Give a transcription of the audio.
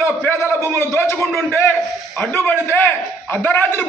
పేదల భూములు దోచుకుంటుంటే అడ్డుపడితే అర్ధరాత్రి.